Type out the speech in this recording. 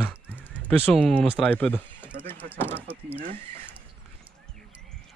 Penso uno striped. Aspetta che facciamo una fotina.